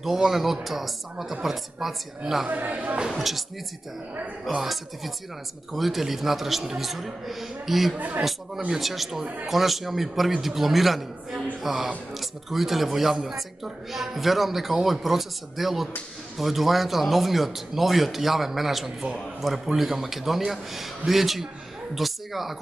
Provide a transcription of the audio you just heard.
Доволен од самата партиципација на учесниците, сертифицирани сметководители и внатрешни ревизори, и особено ми е чест што конечно имаме и први дипломирани сметководители во јавниот сектор. И верувам дека овој процес е дел од воведувањето на новиот јавен менаџмент во Република Македонија, бидејќи до сега, ако